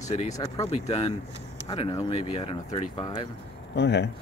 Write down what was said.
Cities. I've probably done, I don't know, maybe, I don't know, 35. Okay.